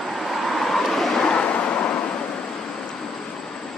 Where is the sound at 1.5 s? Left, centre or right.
Left.